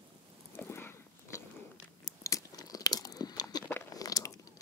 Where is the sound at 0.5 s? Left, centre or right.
Left.